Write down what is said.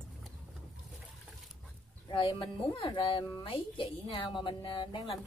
Rồi mình muốn rồi mấy chị nào mà mình đang làm.